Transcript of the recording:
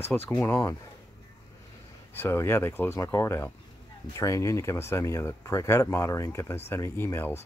That's what's going on. So yeah, they closed my card out. And TransUnion kept on sending me, the credit monitoring kept on sending me emails.